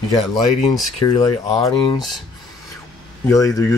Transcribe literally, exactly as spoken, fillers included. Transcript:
You got lighting, security light, awnings. You'll either use